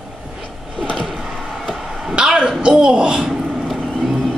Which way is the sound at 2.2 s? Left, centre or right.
Right.